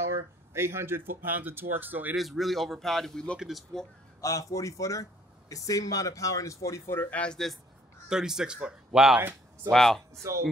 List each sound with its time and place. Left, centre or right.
0.1 s speech: right
2.1 s a man's voice: centre
4.2 s speech: left
7.0 s speech: left
7.2 s a man's voice: centre
8.1 s speech: centre
9.7 s a man's voice: centre